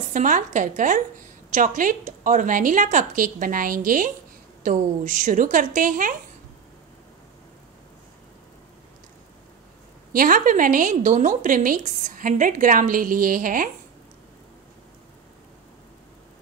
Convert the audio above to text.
इस्तेमाल कर कर चॉकलेट और वनीला कपकेक बनाएंगे। तो शुरू करते हैं। यहाँ पे मैंने दोनों प्रीमिक्स 100 ग्राम ले लिए हैं।